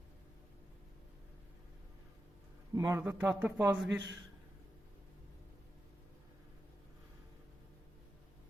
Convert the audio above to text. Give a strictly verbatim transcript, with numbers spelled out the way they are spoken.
Bu arada tahta faz bir.